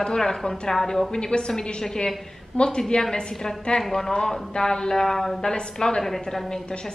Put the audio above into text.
Al contrario, quindi questo mi dice che molti DM si trattengono dall'esplodere letteralmente, cioè.